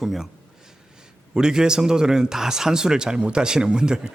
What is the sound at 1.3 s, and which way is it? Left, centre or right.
Speech, centre.